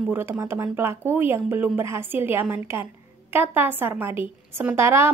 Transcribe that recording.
Memburu teman-teman pelaku yang belum berhasil diamankan, kata Sarmadi. Sementara